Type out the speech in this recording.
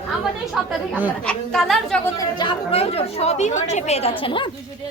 আমাদের শপটা থেকে আপনারা এক কালার জগতের যা প্রয়োজন সবই হচ্ছে পেয়ে যাচ্ছেন। হ্যাঁ।